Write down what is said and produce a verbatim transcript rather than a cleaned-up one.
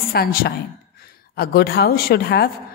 Sunshine. A good house should have